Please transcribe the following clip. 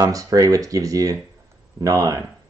Times 3, which gives you 9.